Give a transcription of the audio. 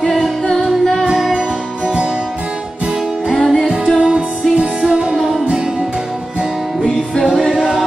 At the night, and it don't seem so lonely. We fill it up.